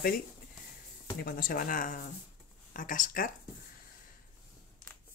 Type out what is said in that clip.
Peli, de cuando se van a cascar.